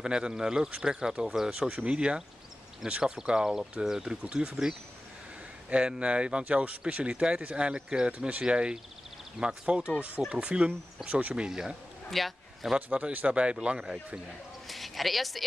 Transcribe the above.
Hebben net een leuk gesprek gehad over social media in het schaflokaal op de Drie Cultuurfabriek. En want jouw specialiteit is eigenlijk, tenminste jij maakt foto's voor profielen op social media. Ja. En wat is daarbij belangrijk, vind jij? Ja, de eerste.